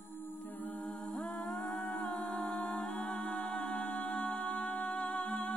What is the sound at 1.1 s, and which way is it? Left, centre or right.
Music, left.